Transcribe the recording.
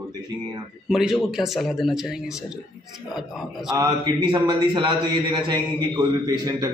देखेंगे यहाँ पे। मरीजों को क्या सलाह देना चाहेंगे सर? किडनी संबंधी सलाह तो ये देना चाहेंगे कि कोई भी पेशेंट।